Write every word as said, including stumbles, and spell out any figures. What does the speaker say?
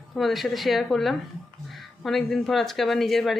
তোমাদের সাথে শেয়ার করলাম। অনেক দিন পর আজকে আবার নিজের বাড়ি।